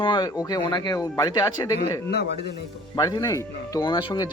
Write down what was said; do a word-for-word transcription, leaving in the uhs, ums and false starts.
সময় ওকে ওনাকে ও বাড়িতে আছে দেখলে? না, বাড়িতে নেই তো। বাড়িতে নেই? না। তো ওনার সঙ্গে।